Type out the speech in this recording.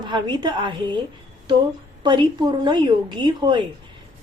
प्रभावित आहे तो परिपूर्ण योगी होय.